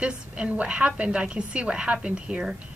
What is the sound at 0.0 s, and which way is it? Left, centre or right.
A woman's voice, centre.